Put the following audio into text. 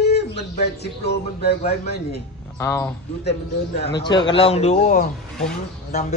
มันแบก10 โลมันแบกไหวไหมนี่ เอา ดูแต่มันเดินนะ ไม่เชื่อก็ลองดู ผมดำ